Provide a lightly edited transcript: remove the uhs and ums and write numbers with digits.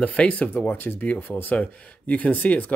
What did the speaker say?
The face of the watch is beautiful. So you can see it's got